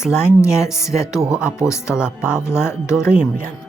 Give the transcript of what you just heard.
Послання святого апостола Павла до римлян,